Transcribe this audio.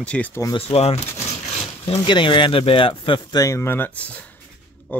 Test on this one. I'm getting around about 15 minutes.